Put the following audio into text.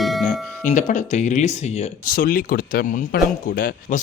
உள்ளன. இந்த படத்தை ரிலீஸ் செய்ய சொல்லி கொடுத்த முன்பணம் கூட.